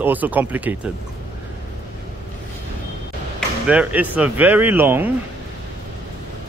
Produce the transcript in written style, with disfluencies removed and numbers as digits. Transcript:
Also complicated. There is a very long